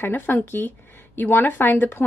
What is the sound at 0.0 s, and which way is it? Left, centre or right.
Speech, left.